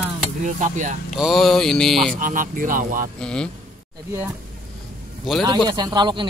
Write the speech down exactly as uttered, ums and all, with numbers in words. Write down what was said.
Grill cup ya. Oh, ini. Pas anak dirawat. Hmm. Jadi ya. nah, Boleh deh buat iya, central lock ini.